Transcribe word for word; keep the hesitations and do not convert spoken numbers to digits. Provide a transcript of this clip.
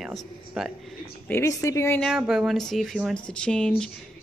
But baby's sleeping right now, but I want to see if he wants to change.